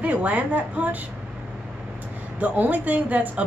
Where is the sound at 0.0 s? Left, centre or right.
Right.